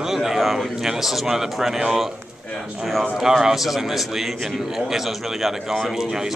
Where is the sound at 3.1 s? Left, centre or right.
Centre.